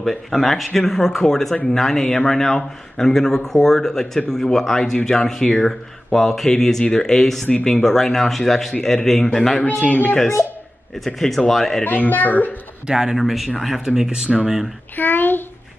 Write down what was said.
Bit. I'm actually gonna record, it's like 9 a.m. right now, and I'm gonna record like typically what I do down here while Katie is either A, sleeping, but right now she's actually editing the night routine because it takes a lot of editing for dad intermission. I have to make a snowman. Hi.